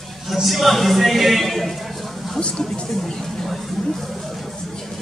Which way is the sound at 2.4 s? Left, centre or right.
Left.